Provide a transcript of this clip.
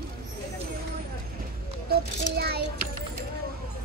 Topi.